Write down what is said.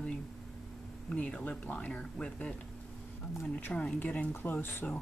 Really need a lip liner with it. I'm going to try and get in close so.